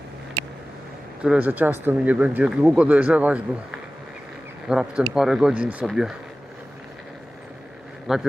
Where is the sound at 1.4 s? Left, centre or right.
Right.